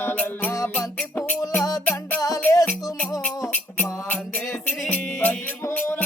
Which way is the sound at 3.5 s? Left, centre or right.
Left.